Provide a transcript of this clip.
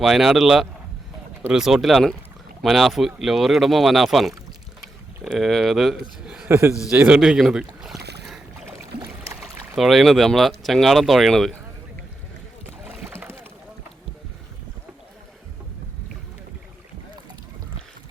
വയനാടുള്ള റിസോർട്ടിലാണ്. Manaf, lorry ഉടമ മനാഫാണ് ഇത് ചെയ്തുകൊണ്ടിരിക്കുന്നത്. തുഴയണത്, നമ്മളെ ചങ്ങാടം തുഴയണത്.